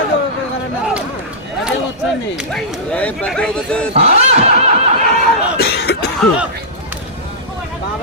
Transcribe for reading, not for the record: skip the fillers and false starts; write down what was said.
ఆ!